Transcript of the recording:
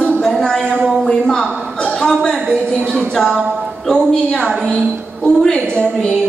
ဘဏ္ဍာရန်ပုံငွေမှ ထောက်ပံ့ပေးခြင်းဖြစ်ကြောင်း တိုးမြင့်ရပြီး ဥပဒေကြမ်းတွင်။